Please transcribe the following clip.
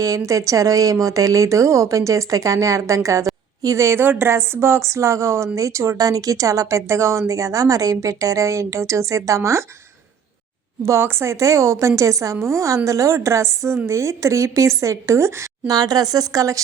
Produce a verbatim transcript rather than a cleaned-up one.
ఏం తెచ్చారో ఏమో తెలీదు, ఓపెన్ చేస్తే కానీ అర్థం కాదు. ఇదేదో డ్రెస్ బాక్స్ లాగా ఉంది, చూడడానికి చాలా పెద్దగా ఉంది కదా. మరి ఏం పెట్టారో ఏంటో చూసేద్దామా. బాక్స్ అయితే ఓపెన్ చేసాము, అందులో డ్రెస్ ఉంది, three piece set. నా డ్రెస్సెస్ కలెక్షన్.